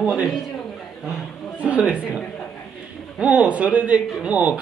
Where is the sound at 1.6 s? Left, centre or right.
Centre.